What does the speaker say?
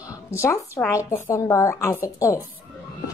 Just write the symbol as it is.